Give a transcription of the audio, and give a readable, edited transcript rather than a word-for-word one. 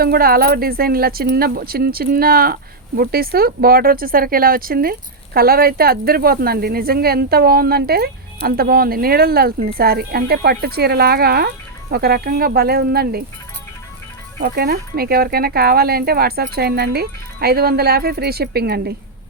కూడా all over design ఇలా చిన్న చిన్న చిన్న బుట్టీస్, బార్డర్ వచ్చేసరికి ఇలా వచ్చింది. కలర్ అయితే అద్దరిపోతుందండి నిజంగా. ఎంత బాగుందంటే అంత బాగుంది. నీడలు తగులుతుంది శారీ, అంటే పట్టు చీరలాగా ఒక రకంగా భలే ఉందండి. ఓకేనా? మీకు ఎవరికైనా కావాలి అంటే వాట్సాప్ చేయండి అండి. 550 ఫ్రీ షిప్పింగ్ అండి.